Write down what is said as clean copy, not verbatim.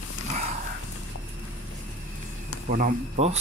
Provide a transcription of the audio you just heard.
We're on bus.